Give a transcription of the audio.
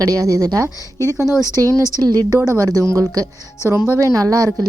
கிடையாது இதில். இதுக்கு வந்து ஒரு ஸ்டெயின்லெஸ் ஸ்டீல் லிட்டோட வருது உங்களுக்கு. ஸோ ரொம்பவே நல்லா இருக்குது.